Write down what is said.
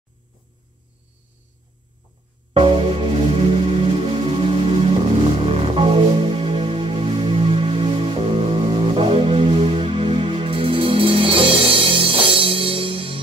(no speech)